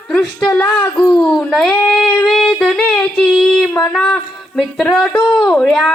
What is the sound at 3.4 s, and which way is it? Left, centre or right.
Child singing, centre.